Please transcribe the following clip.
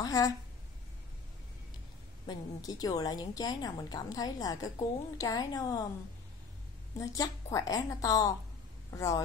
Ha. Mình chỉ chừa lại những trái nào mình cảm thấy là cái cuống trái nó chắc khỏe, nó to rồi.